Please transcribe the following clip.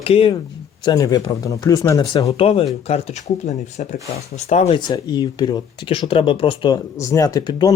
Це не виправдано. Плюс в мене все готове, картридж куплений, все прекрасно. Ставиться і вперед. Тільки що треба просто зняти піддон.